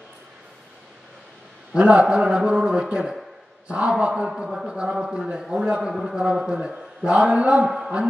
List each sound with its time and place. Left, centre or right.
1.7 s a man's voice: right
4.3 s a man's voice: centre